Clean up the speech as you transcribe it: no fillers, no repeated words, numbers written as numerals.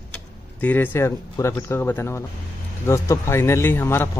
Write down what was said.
धीरे से पूरा फिट करके बताने वाला हूँ। तो दोस्तों फाइनली हमारा।